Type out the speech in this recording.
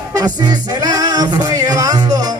Así se la fue llevando.